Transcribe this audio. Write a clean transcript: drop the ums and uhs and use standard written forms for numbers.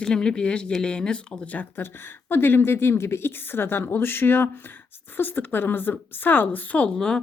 Dilimli bir yeleğiniz olacaktır. Modelim dediğim gibi iki sıradan oluşuyor. Fıstıklarımızı sağlı sollu.